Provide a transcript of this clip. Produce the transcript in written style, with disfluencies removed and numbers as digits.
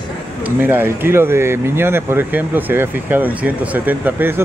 Mira, el kilo de miñones, por ejemplo, se había fijado en 170 pesos.